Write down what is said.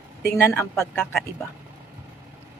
Tingnan ang pagkakaiba.